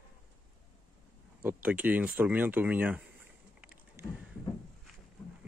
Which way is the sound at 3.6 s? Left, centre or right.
Centre.